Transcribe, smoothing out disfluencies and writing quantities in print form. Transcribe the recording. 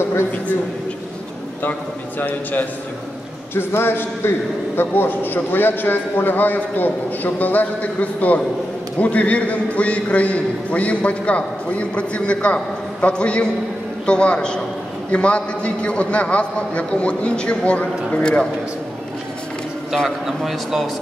Принципів? Так, обіцяю честю. Чи знаєш ти також, що твоя честь полягає в тому, щоб належати Христові, бути вірним твоїй країні, твоїм батькам, твоїм працівникам та твоїм товаришам, і мати тільки одне гасло, якому інші можуть довіряти? Так, на моє слово.